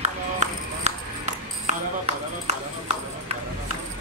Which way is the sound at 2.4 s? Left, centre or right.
Centre.